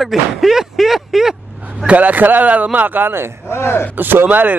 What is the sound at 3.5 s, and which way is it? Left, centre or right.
Speech, left.